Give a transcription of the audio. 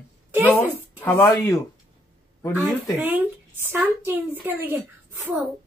No, how about you? What do you think? I think something's gonna get full.